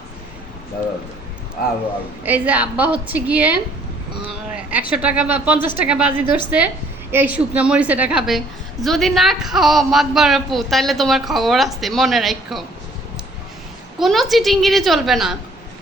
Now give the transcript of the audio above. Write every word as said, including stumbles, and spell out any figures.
এই যে আব্বা হচ্ছে গিয়ে একশো টাকা বা পঞ্চাশ টাকা বাজি ধরছে, এই শুকনো মরিচটা খাবে। যদি না খাও মাতবার আপু, তাহলে তোমার খবর আছে, মনে রাখো। কোনো চিটিংগিরি চলবে না।